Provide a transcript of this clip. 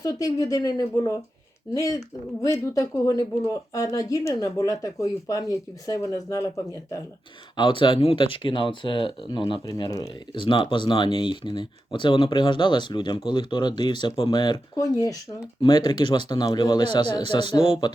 Красоти в людини не було, ні виду такого не було, а наділена була такою пам'яттю, все вона знала, пам'ятала. А оце Анюточкіна, оце, ну, наприклад, познання їхнє, оце воно пригождалось людям, коли хто родився, помер. Звісно. Метрики ж восстанавливалися со слов,